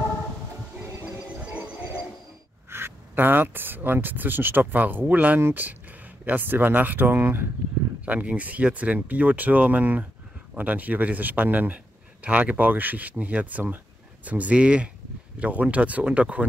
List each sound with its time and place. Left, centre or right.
2.7 s speech: right
8.0 s speech: right